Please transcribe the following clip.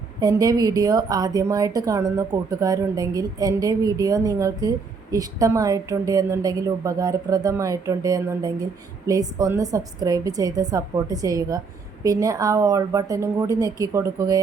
എന്റെ വീഡിയോ ആദ്യമായിട്ട് കാണുന്ന കൂട്ടുകാരുണ്ടെങ്കിൽ, എന്റെ വീഡിയോ നിങ്ങൾക്ക് ഇഷ്ടമായിട്ടുണ്ട് എന്നുണ്ടെങ്കിൽ, ഉപകാരപ്രദമായിട്ടുണ്ട് എന്നുണ്ടെങ്കിൽ പ്ലീസ് ഒന്ന് സബ്സ്ക്രൈബ് ചെയ്ത് സപ്പോർട്ട് ചെയ്യുക. പിന്നെ ആ ഓൾ ബട്ടണും കൂടി നെക്കി കൊടുക്കുക.